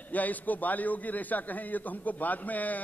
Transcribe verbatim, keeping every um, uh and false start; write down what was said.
या इसको बालयोगी रेशा कहें, ये तो हमको बाद में।